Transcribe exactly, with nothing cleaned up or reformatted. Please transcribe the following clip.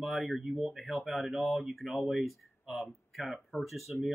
Or you want to help out at all, you can always um, kind of purchase a meal.